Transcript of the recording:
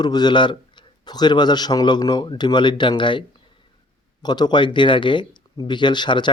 উপজেলার ফকিরবাজার সংলগ্ন ডিমালির ডাঙ্গায় গত কয়েকদিন আগে বিকেল 4:30।